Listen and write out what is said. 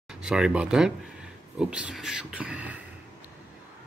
Sorry about that. Oops, shoot.